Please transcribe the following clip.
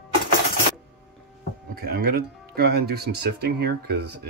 Okay, I'm gonna go ahead and do some sifting here because